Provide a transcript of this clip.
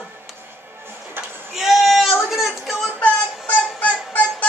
Yeah, look at it, it's going back, back, back, back, back.